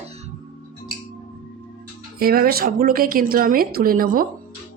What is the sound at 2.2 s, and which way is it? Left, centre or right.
Speech, right.